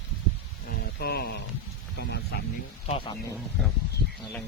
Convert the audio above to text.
ท่อ ประมาณ3 นิ้วท่อ3 นิ้ว ครับ แรง